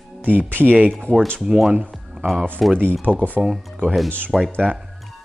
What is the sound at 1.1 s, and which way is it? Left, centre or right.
Speech, left.